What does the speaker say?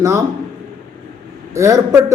നാം ഏർപ്പെട്ടു.